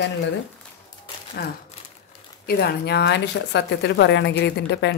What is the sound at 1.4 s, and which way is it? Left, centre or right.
A woman's voice, left.